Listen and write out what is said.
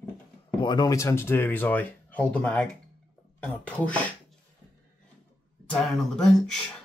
What I normally tend to do is I hold the mag and I push down on the bench.